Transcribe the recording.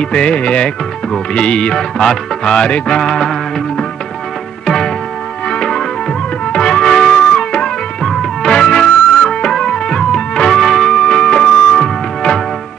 এক গভীর আস্থার গান।